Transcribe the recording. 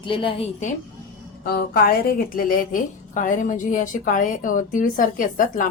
घेतलेले आहे इथे काळेरे घेतलेले आहेत. हे काळेरे म्हणजे हे असे काळे तीळसारखे असतात, लांब.